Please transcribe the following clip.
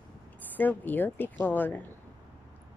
So beautiful.